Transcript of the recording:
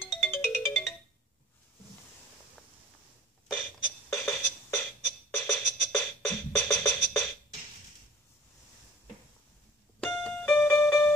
(no speech)